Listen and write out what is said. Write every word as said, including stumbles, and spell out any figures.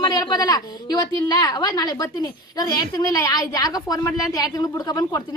ಮಾಡಿ ಹೇಳ್ಬೋದಲ್ಲ, ಇವತ್ತಿಲ್ಲ ಅವ ನಾಳೆ ಬರ್ತೀನಿ, ಇವ್ರು ಎರಡು ತಿಂಗಳಿಲ್ಲ, ಯಾ ಯಾರಿಗೋ ಫೋನ್ ಮಾಡಲಿಲ್ಲ ಅಂತ ಎರಡು ತಿಂಗಳು ಬಿಡ್ಕೊ ಬಂದು ಕೊಡ್ತೀನಿ.